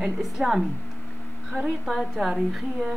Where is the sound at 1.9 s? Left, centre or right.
Centre.